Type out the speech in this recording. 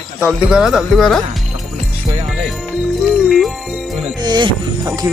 Dal·dugara, dal·dugara.